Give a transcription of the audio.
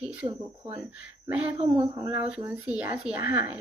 ธิส่วนบุคคล ไม่ให้ข้อมูลของเราสูญเสียเสียหาย